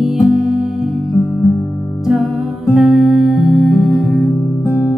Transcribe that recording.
저다.